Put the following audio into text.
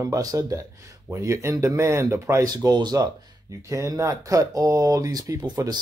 Remember I said that. When you're in demand, the price goes up. You cannot cut all these people for the